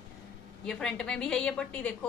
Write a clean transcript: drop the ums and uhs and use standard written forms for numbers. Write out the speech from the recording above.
ये फ्रंट में भी है ये पट्टी देखो।